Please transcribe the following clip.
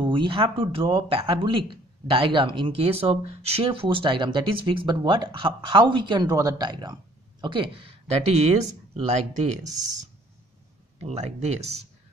We have to draw parabolic diagram in case of shear force diagram, that is fixed, but how we can draw the diagram? Okay, that is like this, like this.